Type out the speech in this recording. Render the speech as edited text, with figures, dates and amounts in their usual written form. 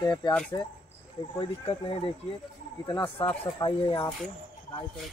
हैं प्यार से, कोई दिक्कत नहीं। देखिए कितना साफ सफाई है यहाँ पे।